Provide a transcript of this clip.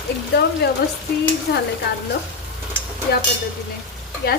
एकदम व्यवस्थित झालं कारलं या पद्धतीने. गॅस.